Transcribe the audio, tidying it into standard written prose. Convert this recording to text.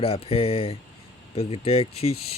ဒၣ်ဖဲ ပကတဲ